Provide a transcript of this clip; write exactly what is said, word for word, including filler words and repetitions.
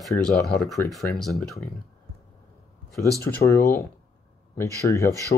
Figures out how to create frames in between. For this tutorial, make sure you have show